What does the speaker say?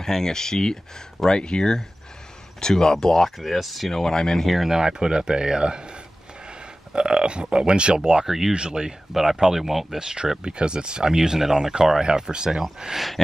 Hang a sheet right here to block this, you know, when I'm in here, and then I put up a windshield blocker usually, but I probably won't this trip because I'm using it on the car I have for sale.